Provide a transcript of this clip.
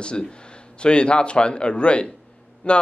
式，所以它传 array。那